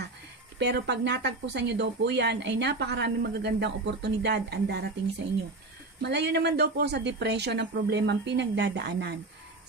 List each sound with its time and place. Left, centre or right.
0.6 s speech: right
5.9 s speech: right